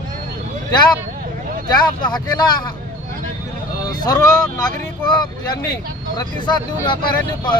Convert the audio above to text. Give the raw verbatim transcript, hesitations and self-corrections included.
त्या त्या हाकेला अ, सर्व नागरिक व यांनी प्रतिसाद देऊन व्यापाऱ्यांनी.